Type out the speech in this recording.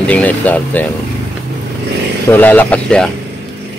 Winding na starter. So lalakas siya.